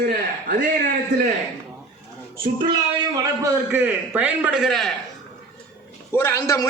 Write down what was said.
அதே நேரத்தில் சுற்றுலாவையும் வளர்ப்பதற்கு பயன்படுகிற ஒரு அந்த.